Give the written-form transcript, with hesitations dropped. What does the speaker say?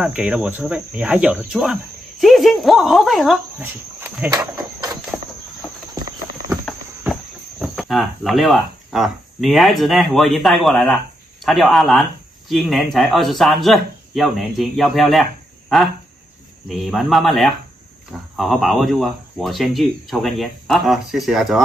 给了我车费，你还有的赚呢。行行，我好好配合。那行。啊，老六啊，女孩子呢，我已经带过来了，她叫阿兰，今年才23岁，又年轻又漂亮啊。你们慢慢聊，好好把握住啊。我先去抽根烟啊。啊，谢谢啊，走啊。